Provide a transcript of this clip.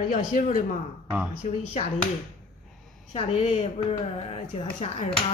要媳妇的嘛，媳妇一下礼，下礼不是给他下28。